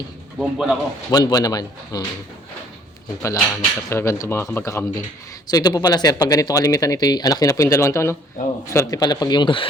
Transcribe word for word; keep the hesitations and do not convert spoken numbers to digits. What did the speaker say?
Buwan-buwan ako. Buwan-buwan naman. Mm. Yun pala, ano, sa sa ganito mga magkakambing. So ito po pala sir, pag ganito kalimitan, ito ay anak niyo na po yung dalawang taon, no? Oo. Swerte pala pag yung